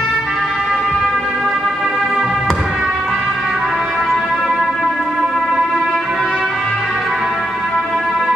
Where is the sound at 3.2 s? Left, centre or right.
Centre.